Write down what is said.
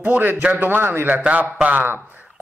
Oppure già domani la tappa.